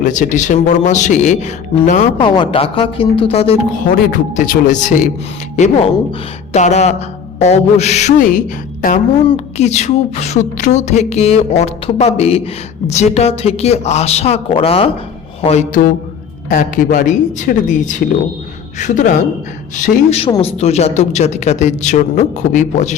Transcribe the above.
চলেছে। ডিসেম্বর মাসে না পাওয়া টাকা কিন্তু তাদের ঘরে ঢুকতে চলেছে এবং তারা অবশ্যই এমন কিছু সূত্র থেকে অর্থ পাবে যেটা থেকে আশা করা হয়তো একেবারেই ছেড়ে দিয়েছিল। সুতরাং সেই সমস্ত জাতক জাতিকাদের জন্য খুবই পজিটিভ।